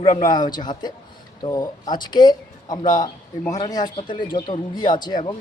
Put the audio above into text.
Programme নেওয়া হয়েছে হাতে। তো আজকে আমরা এই মহারানী হাসপাতালে যত রুগী আছে এবং